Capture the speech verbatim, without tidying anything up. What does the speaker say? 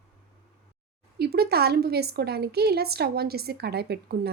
ఇప్పుడు తాలింపు వేసుకోవడానికి ఇలా స్టవ్ ఆన్ చేసి కడాయి పెట్టుకున్నాను.